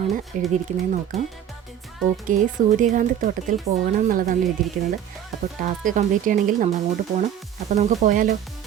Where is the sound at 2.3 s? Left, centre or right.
Right.